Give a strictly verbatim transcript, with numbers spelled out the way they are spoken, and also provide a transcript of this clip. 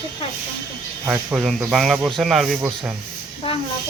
Five পর্যন্ত। বাংলা পড়ছেন না আরবি পড়ছেন? বাংলা।